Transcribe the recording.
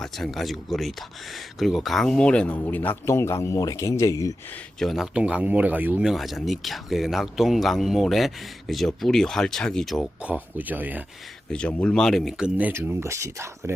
마찬가지고 그러이다. 그리고 강모래는 우리 낙동 강모래 굉장히 낙동 강모래가 유명하잖니까. 그 낙동 강모래 그죠, 뿌리 활착이 좋고 그죠, 예, 그죠, 물마름이 끝내주는 것이다. 그래.